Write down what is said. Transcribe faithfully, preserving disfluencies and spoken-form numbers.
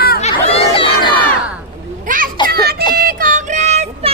Rashtrawadi Congress.